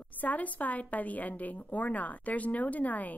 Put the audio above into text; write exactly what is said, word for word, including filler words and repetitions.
Satisfied by the ending or not, there's no denying